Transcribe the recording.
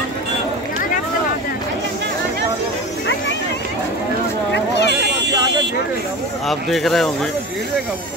आप देख रहे होंगे।